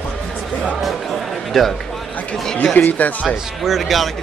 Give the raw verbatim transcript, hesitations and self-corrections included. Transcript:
Doug, I could eat that. you could eat that steak. I swear to God, I could.